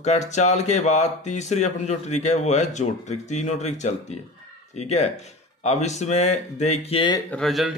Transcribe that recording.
कटचाल के बाद तीसरी अपनी जो ट्रिक है वो है जोड़ ट्रिक। तीनों ट्रिक चलती है, ठीक है। अब इसमें देखिए रिजल्ट।